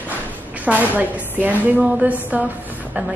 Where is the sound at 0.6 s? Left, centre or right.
Centre.